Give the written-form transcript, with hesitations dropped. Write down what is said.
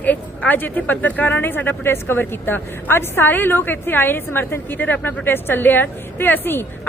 اج ایتھے پترکاراں نے ساڈا پروٹیسٹ کور کیتا۔ اج سارے لوک ایتھے آئے نیں، سمرتھن کیتے تے اپنا پروٹیسٹ چلیا تے اسیں۔